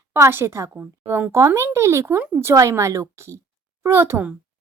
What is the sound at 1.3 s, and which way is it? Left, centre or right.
A woman's voice, right.